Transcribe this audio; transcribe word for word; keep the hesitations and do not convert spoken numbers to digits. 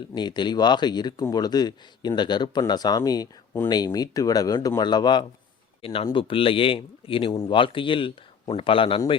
நீ தெளிவாக இருக்கும் பொழுது இந்த கருப்பண்ணசாமி உன்னை மீட்டுவிட வேண்டும் அல்லவா? என் அன்பு பிள்ளையே, இனி உன் வாழ்க்கையில் உன் பல நன்மை.